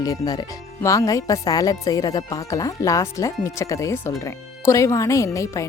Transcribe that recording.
சொல்லியிருந்தார். வாங்க இப்போ சாலட் செய்கிறத பார்க்கலாம். லாஸ்ட்டில் மிச்ச கதையை சொல்கிறேன். குறைவான எண்ணெய்.